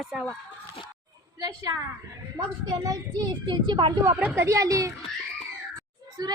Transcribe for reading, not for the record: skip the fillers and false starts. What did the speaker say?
असावा. मग स्टेनलेसची स्टीलची भांडी वापरत कधी आली?